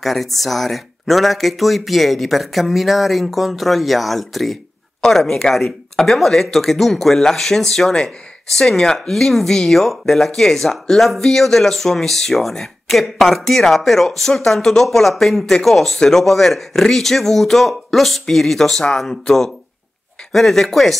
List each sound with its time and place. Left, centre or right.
0.0 s speech: centre